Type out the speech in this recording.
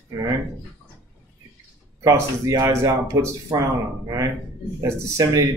All right? Crosses the eyes out and puts the frown on, right? That's disseminated.